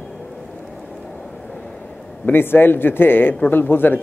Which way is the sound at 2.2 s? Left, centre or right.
Left.